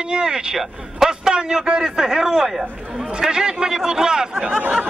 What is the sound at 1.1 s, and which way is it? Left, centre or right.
A man's voice, right.